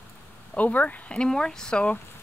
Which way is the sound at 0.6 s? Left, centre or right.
Left.